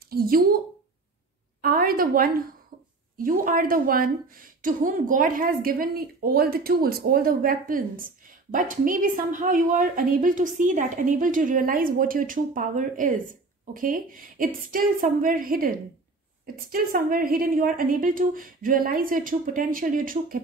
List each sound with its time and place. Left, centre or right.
0.1 s a woman's voice: right
1.6 s a woman's voice: right